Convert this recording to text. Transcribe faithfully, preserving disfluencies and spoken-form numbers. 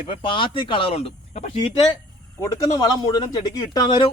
ഇപ്പൊ പാത്തി കളറുണ്ട്. അപ്പൊ ഷീറ്റ് കൊടുക്കുന്ന വളം മുഴുവനും ചെടിക്ക് കിട്ടാന്നൊരു.